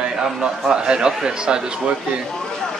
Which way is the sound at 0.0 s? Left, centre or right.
Centre.